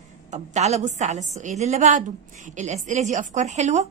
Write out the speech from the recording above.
طب تعالى بص على السؤال اللي بعده. الأسئلة دي أفكار حلوة.